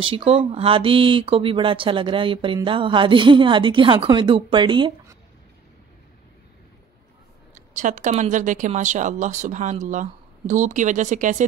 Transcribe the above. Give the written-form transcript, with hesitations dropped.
को, हादी को भी बड़ा अच्छा लग रहा है ये परिंदा। हादी की आंखों में धूप पड़ी है। छत का मंजर देखे, माशाअल्लाह सुभान अल्लाह, धूप की वजह से कैसे।